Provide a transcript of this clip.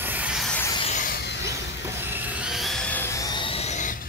(no speech)